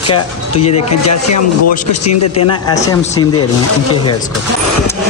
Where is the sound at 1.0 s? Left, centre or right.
Left.